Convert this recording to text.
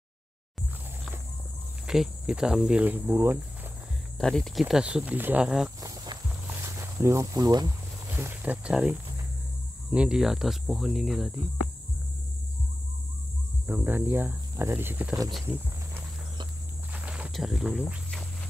Oke, kita ambil buruan. Tadi kita shoot di jarak 50-an. Oke, kita cari ini di atas pohon ini tadi. Mudah-mudahan dia ada di sekitaran sini. Kita cari dulu.